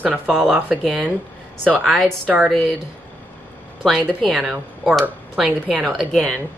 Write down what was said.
Gonna fall off again. So I had started playing the piano, or playing the piano again.